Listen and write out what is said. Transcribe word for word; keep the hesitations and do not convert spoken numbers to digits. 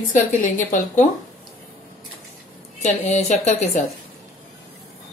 Mix करके लेंगे pulp को शक्कर के साथ।